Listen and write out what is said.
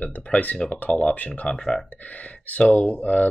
The pricing of a call option contract. So